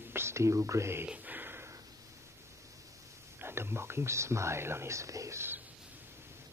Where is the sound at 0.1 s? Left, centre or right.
Right.